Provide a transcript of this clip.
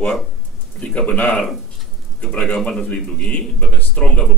Jika benar keberagaman harus dilindungi, maka strong government.